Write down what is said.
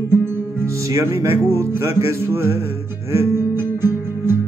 Si a mí me gusta que suene.